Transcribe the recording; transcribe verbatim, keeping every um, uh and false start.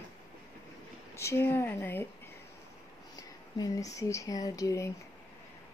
Chair, and I mainly sit here during.